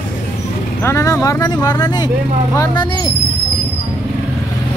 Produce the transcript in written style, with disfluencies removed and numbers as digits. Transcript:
ना ना ना, मारना नहीं, मारना नहीं, मारना नहीं।